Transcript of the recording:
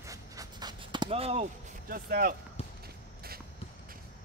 No, just out.